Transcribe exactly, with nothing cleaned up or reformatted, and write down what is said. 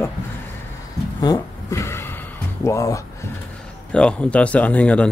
Ja. Wow. Ja, und da ist der Anhänger dann.